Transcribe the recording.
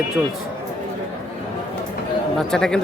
চলছে। বাচ্চাটা কিন্তু।